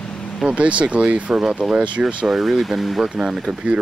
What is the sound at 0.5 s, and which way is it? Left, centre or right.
Speech, right.